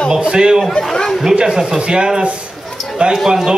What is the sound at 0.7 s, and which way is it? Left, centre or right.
Speech, left.